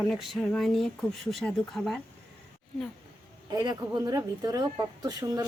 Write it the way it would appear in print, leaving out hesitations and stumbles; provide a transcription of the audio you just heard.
অনেক সময় নিয়ে খুব সুস্বাদু খাবার। এই দেখো বন্ধুরা, ভিতরেও কত সুন্দর।